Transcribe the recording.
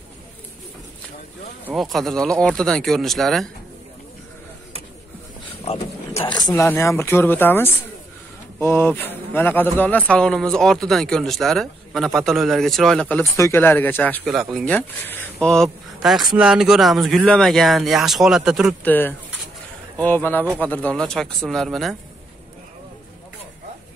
O, qadrdonlar, ortidan ko'rinishlari. Tag qismlarini ham bir ko'rib o'tamiz. Xo'p, mana qadrdonlar, salonimiz ortidan ko'rinishlari. Mana patologlarga chiroyli qilib, stoykalariga chashkalar qilingan. Xo'p, tag qismlarini ko'ramiz, gullamagan, yaxshi holatda turibdi. Xo'p, mana bu qadrdonlar, chok qismlari mana.